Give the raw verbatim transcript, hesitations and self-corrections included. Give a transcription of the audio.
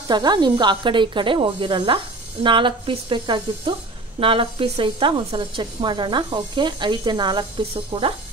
ಆಗ ನಿಮ್ಗೆ ಆ ಕಡೆ ಈ ಕಡೆ ಹೋಗಿರಲ್ಲ. ನಾಲ್ಕು ಪೀಸ್ ಬೇಕಾಗಿತ್ತು, ನಾಲ್ಕು ಪೀಸ್ ಐತಾ ಒಂದ್ಸಲ ಚೆಕ್ ಮಾಡೋಣ. ಓಕೆ, ಐತೆ ನಾಲ್ಕು ಪೀಸು ಕೂಡ.